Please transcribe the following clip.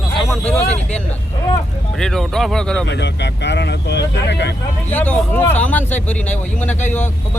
સામાન ભર્યો છે ની બેનના. પછી તો તોડફોડ કરવા માંડ્યા. કારણ હતો હશે ને કાંઈ? ઈ તો હું સામાન સાહેબ ભરીને આવ્યો, ઈ મને કઈ ખબર.